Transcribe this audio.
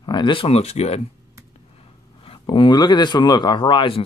All right, this one looks good. But when we look at this one, look, our horizon.